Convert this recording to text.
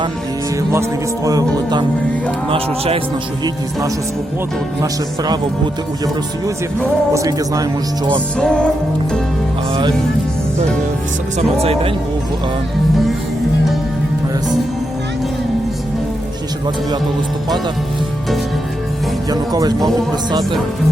І, власне, відстоювали там нашу честь, нашу гідність, нашу свободу, наше право бути у Євросоюзі, оскільки знаємо, що саме в цей день був, точніше, 29 листопада Янукович мав підписати.